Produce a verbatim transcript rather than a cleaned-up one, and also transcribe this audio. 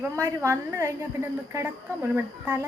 ഇവന്മാർ വന്നു കഴിഞ്ഞാൽ പിന്നെ ഒന്ന് കിടക്കാൻ പോലും പറ്റില്ല. തല.